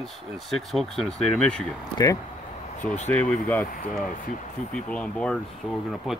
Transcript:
And 6 hooks in the state of Michigan. Okay. So say we've got a few people on board, so we're going to put